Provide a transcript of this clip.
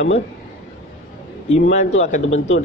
Iman tu akan terbentuk.